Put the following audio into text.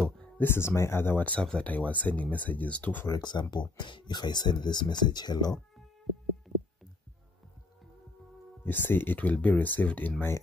So this is my other WhatsApp that I was sending messages to. For example, if I send this message, hello, you see it will be received in my